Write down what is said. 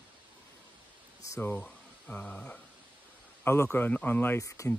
So outlook on life can